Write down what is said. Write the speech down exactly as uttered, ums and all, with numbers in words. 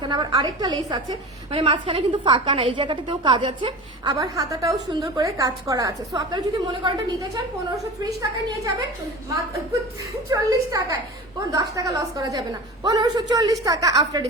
আবার আরেকটা লেস আছে, মানে মাঝখানে কিন্তু ফাঁকা না, এই জায়গাটাতেও কাজ আছে, আবার হাতাটাও সুন্দর করে কাজ করা আছে। সো আপনারা যদি মনে করেন এটা নিতে চান, পনেরোশো ত্রিশ টাকায় নিয়ে যাবেন, চল্লিশ টাকায়, কোন দশ টাকা লস করা যাবে না। পনেরোশো চল্লিশ টাকা আফটার।